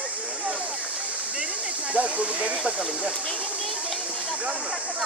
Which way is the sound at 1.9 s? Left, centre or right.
Right.